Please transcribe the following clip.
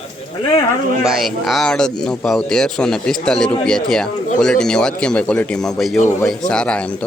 ભાઈ, આ અડદનો ભાવ 1345 રૂપિયા થયા. ક્વોલિટીની વાત કેમ ભાઈ, ક્વોલિટીમાં ભાઈ જોવો ભાઈ, સારા એમ તો.